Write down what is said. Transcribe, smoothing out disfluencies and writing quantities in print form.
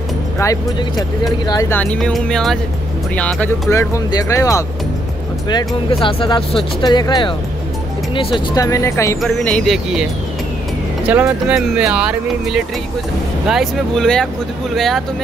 रायपुर जो कि छत्तीसगढ़ की राजधानी में हूँ मैं आज। और यहाँ का जो प्लेटफॉर्म देख रहे हो आप, और प्लेटफॉर्म के साथ साथ आप स्वच्छता देख रहे हो, इतनी स्वच्छता मैंने कहीं पर भी नहीं देखी है। चलो मैं तुम्हें आर्मी मिलिट्री की कुछ गाइस मैं भूल गया, खुद भूल गया, तो मैं।